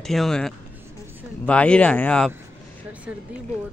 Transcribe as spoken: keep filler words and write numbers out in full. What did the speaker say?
बैठे हुए हैं, बाहर आए हैं आप। सर, सर्दी बहुत।